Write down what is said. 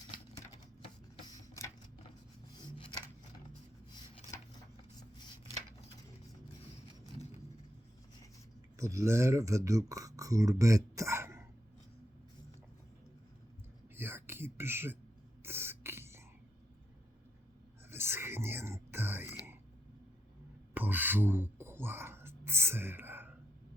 Baudelaire według Courbeta. Jaki brzydki, wyschnięta i pożółkła cera.